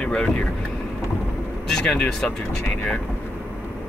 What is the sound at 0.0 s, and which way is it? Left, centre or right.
Speech, centre.